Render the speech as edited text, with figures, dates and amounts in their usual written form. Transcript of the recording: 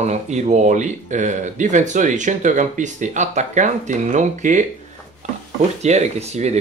I ruoli, difensori, centrocampisti, attaccanti, nonché portiere, che si vede.